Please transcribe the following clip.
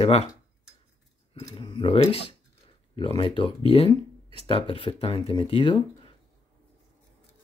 Va. ¿Lo veis? Lo meto bien, está perfectamente metido.